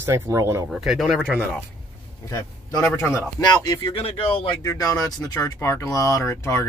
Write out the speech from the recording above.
Thing from rolling over, okay? Don't ever turn that off, okay? Don't ever turn that off. Now, if you're gonna go like do donuts in the church parking lot or at Target